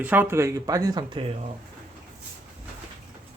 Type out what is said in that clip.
샤프트가 이게 빠진 상태예요.